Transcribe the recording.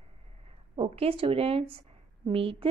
Okay students, meet the